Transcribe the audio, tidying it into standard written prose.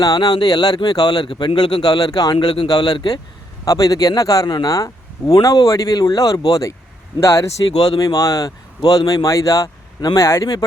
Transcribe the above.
ஆனால் வந்து எல்லாருக்குமே கவலை இருக்குது, பெண்களுக்கும் கவலை இருக்குது, ஆண்களுக்கும் கவலை இருக்குது. அப்போ இதுக்கு என்ன காரணம்னா, உணவு வடிவில் உள்ள ஒரு போதை. இந்த அரிசி, கோதுமை, மைதா நம்மை அடிமைப்படுத்தி.